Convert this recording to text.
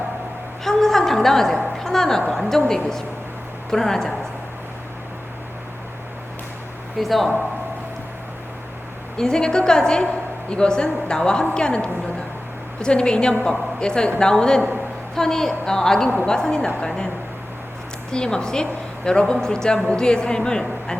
항상 당당하세요. 편안하고 안정되어 계시고 불안하지 않으세요. 그래서 인생의 끝까지 이것은 나와 함께하는 동료다. 부처님의 인연법에서 나오는 악인 고가 선인 낙가는 틀림없이 여러분 불자 모두의 삶을.